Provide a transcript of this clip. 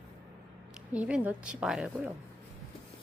입에 넣지 말고요.